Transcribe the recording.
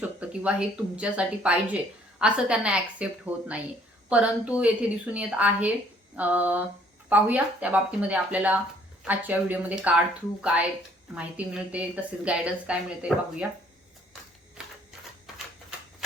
शकतं किंवा हे तुमच्यासाठी पाहिजे असं त्यांना ॲक्सेप्ट होत नाहीये. परंतु येथे दिसून येत आहे, पाहूया त्या बाबतीमध्ये आपल्याला आजच्या व्हिडिओमध्ये कार्ड थ्रू काय माहिती मिळते, तसेच गायडन्स काय मिळते पाहूया.